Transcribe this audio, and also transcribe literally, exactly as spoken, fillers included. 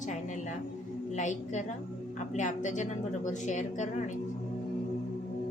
चॅनलला लाईक करा, आपल्या आप्तजनांबरोबर शेअर करा आणि.